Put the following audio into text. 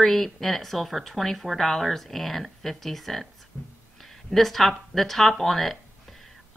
And it sold for $24.50. This top, the top on it,